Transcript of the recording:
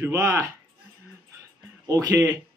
ถือว่า โอเค